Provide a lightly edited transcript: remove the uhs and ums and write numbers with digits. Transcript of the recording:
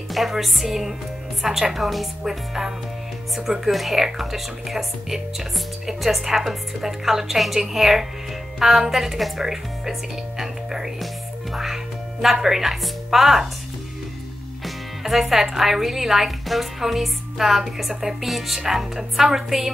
Ever seen Sunshine ponies with super good hair condition, because it just happens to that color changing hair that it gets very frizzy and very not very nice. But as I said, I really like those ponies because of their beach and summer theme.